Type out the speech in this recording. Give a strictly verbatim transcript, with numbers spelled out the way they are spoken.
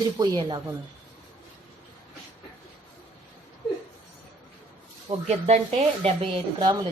పోయేలాగుంది. ఒక గిద్దంటే డెబ్బై ఐదు గ్రాములు.